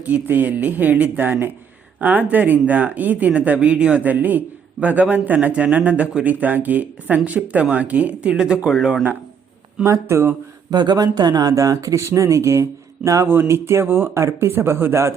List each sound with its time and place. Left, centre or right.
0.0 s speech: right; by 9.0 s centre
9.8 s speech: right
10.7 s speech: right
13.2 s speech: right